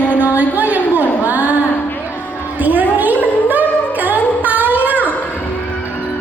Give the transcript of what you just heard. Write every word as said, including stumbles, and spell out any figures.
หนูน้อยก็ยังบ่นว่า เตียงนี้มันนุ่มเกินไปอ่ะ